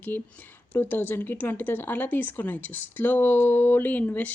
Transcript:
2000కి, 20,000 అలా తీసుకునేయచ్చు. Slowly invest.